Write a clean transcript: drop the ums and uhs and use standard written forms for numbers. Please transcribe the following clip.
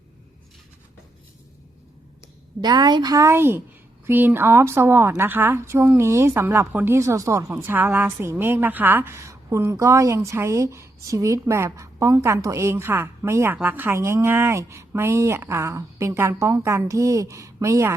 ได้ไพ่ Queen of Swords นะคะ ช่วงนี้สำหรับคนที่โสดๆของชาวราศีเมษนะคะ คุณก็ยังใช้ชีวิตแบบป้องกันตัวเองค่ะ ไม่อยากรักใครง่าย ๆ ไม่เป็นการป้องกันที่ไม่อยาก